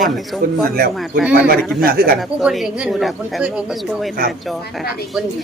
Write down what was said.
ให้สม เพิ่นนั่นแล้วเพิ่นฝันว่าได้กินเนื้อคือกัน ผู้เพิ่นได้เงินเนาะ เพิ่นเคยได้เงิน ก็โชว์ไว้หน้าจอค่ะ เพิ่น